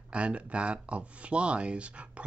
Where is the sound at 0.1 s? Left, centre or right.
Right.